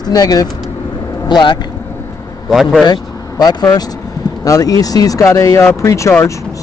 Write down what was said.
Negative, black. Black first. Black first. Now the ESC's got a pre-charge.